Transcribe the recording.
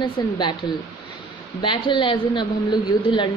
In battle, battle as in अब हम लोग युद्ध लड़ने।